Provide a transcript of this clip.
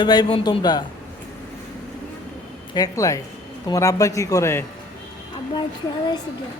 ভাই বোন তোমরা? একলাই? তোমার আব্বা কি করে? আব্বা খেয়াল।